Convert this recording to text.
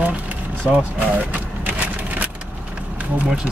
Sauce, all right. Whole bunch of